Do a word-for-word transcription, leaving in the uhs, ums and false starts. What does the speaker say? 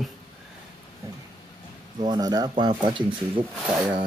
Do là đã qua quá trình sử dụng tại.